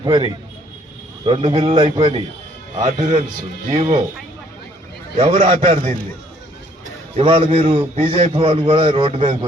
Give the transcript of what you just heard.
అయిపోయినాయి, 2 బిల్లులు అయిపోయినాయి, ఆర్డినెన్స్, జీవో ఎవరు ఆపారు దీన్ని? ఇవాళ మీరు బీజేపీ వాళ్ళు కూడా రోడ్డు మీదకి.